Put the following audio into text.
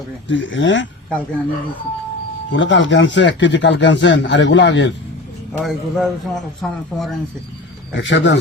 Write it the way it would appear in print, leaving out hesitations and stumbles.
হ্যাঁ, কালকে আনিয়ে দিয়েছি। ওগুলো কালকে আনছে, 1 কেজি কালকে আনছেন, আর এগুলো আগের? এগুলো তোমার আনছে। একসাথে।